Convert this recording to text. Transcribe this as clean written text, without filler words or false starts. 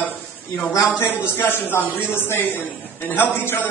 You know, roundtable discussions on real estate and help each other.